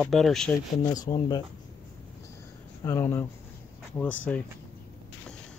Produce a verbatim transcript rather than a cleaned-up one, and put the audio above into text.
Better shape than this one, but I don't know. We'll see.